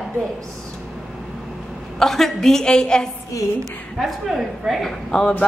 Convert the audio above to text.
Base. B-A-S-E. That's really great. All about.